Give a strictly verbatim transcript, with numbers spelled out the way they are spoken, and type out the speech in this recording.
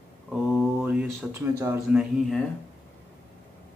और ये सच में चार्ज नहीं है।